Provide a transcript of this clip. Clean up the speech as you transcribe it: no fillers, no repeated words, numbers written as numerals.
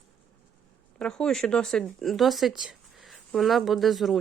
Рахую, що досить, досить вона буде зручна.